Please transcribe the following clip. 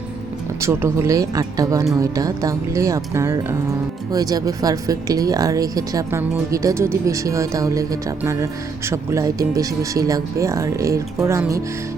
ছোট হলে 8টা বা 9টা, তাহলে আপনার হয়ে যাবে পারফেক্টলি। আর এক্ষেত্রে আপনার মুরগিটা যদি বেশি হয় তাহলে এক্ষেত্রে আপনার সবগুলো আইটেম বেশি বেশি লাগবে। আর এরপর আমি